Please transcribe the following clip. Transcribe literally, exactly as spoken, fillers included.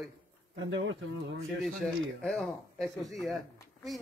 Tante volte me lo sono chiesto Si dice, anch'io. Eh, no, è così, eh. Quindi